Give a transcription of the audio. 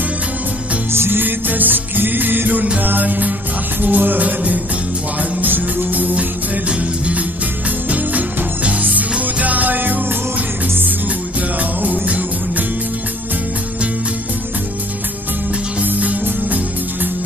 جيت أشكيل عن أحوالي وعن جروح قلبي. سود عيونك سود عيونك.